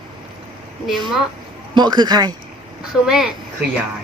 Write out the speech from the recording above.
เนมะ โมะคือใคร คือแม่ คือยาย